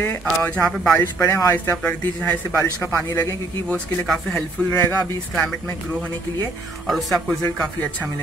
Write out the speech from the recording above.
जहाँ पे बारिश पड़े वहाँ इसे आप रख दीजिए, जहाँ इसे बारिश का पानी लगे, क्योंकि वो इसके लिए काफ़ी हेल्पफुल रहेगा अभी इस क्लाइमेट में ग्रो होने के लिए, और उससे आपको रिजल्ट काफ़ी अच्छा मिलेगा।